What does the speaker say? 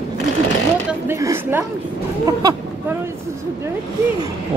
This is not at the Islam. Pero it's so dirty.